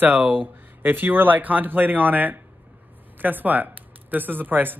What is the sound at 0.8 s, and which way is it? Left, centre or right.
Speech, right.